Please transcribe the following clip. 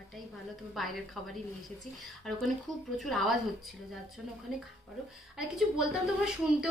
খাওয়াটাই ভালো। তো বাইরের খাবারই নিয়ে এসেছি। আর ওখানে খুব প্রচুর আওয়াজ হচ্ছিলো, যার জন্য ওখানে খাবারও আর কিছু বলতাম তোমরা শুনতেও।